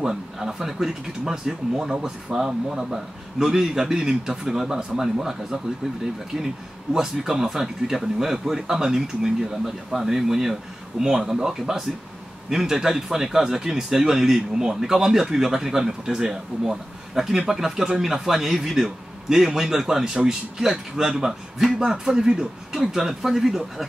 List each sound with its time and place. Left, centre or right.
0.0 s a man's voice: centre
21.7 s a man's voice: centre